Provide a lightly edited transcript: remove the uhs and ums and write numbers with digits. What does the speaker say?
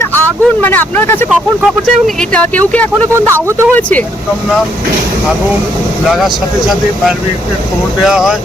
আগুন মানে আপনার কাছে কখন খবর যায় এবং এটা কেউ কি এখনো পর্যন্ত আহত হয়েছে? একদম না, আগুন লাগার সাথে সাথে ফায়ার ব্রিগেডকে খবর দেওয়া হয়।